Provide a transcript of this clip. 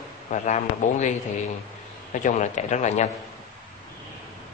và RAM là 4 GB thì nói chung là chạy rất là nhanh.